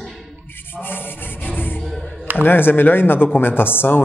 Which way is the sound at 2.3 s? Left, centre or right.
Left.